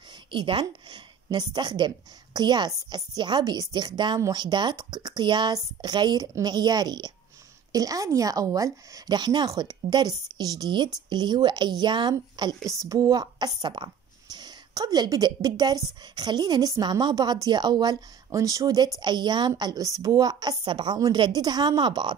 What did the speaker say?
إذن نستخدم قياس السعة باستخدام وحدات قياس غير معيارية. الآن يا أول رح ناخد درس جديد اللي هو أيام الأسبوع السبعة. قبل البدء بالدرس خلينا نسمع مع بعض يا أول أنشودة أيام الأسبوع السبعة ونرددها مع بعض.